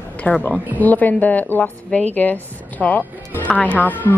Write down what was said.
Terrible. Loving the Las Vegas top. I have